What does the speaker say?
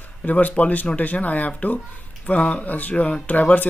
Reverse Polish notation, I have to traverse.